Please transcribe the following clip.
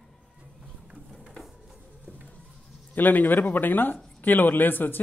இல்லை நீங்கள் விருப்பப்பட்டீங்கன்னா கீழே ஒரு லேஸ் வச்சு.